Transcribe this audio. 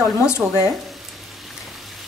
Almost हो गए।